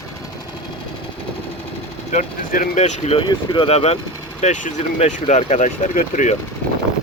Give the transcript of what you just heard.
425 kilo, 100 kilo da ben, 525 kilo arkadaşlar götürüyor.